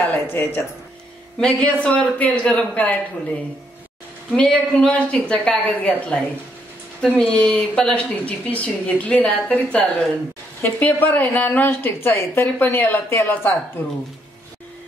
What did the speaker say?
घालायचं याच्यात. मी गॅसवर तेल गरम करायला ठेवले. मी एक नॉनस्टिकचा कागद घेतलाय, तुम्ही प्लास्टिकची पिशवी घेतली ना तरी चालेल. हे पेपर आहे ना नॉनस्टिकचा आहे, तरी पण याला तेलाचा हात फिरवू.